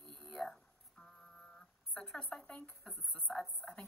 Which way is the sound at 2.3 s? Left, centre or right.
Centre.